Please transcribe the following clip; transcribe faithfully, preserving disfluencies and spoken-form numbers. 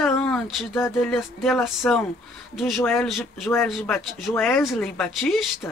Antes da delação do Joesley Batista.